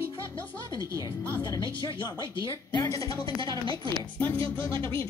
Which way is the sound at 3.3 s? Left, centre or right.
Right.